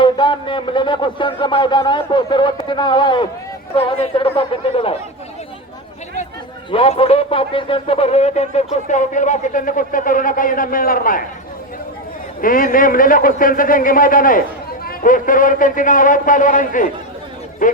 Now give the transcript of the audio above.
मैदान नेमलेल्या कुस्त्यांचं मैदान आहे. पोस्टरवर त्याचे नाव आहे. चव्हाण यांच्याकडे पाकिट दिलेलं आहे. यापुढे पाकिट ज्यांचं भरलेलं त्यांच्याच कुस्त्या होतील, बाकीच्यांनी कुस्त्या करू नका, इनाम मिळणार नाही. ही नेमलेल्या कुस्त्यांचं जंगी मैदान आहे. पोस्टरवर त्यांची नाव आहेत पैलवानांची.